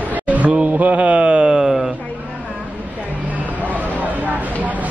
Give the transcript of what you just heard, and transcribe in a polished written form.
Wow.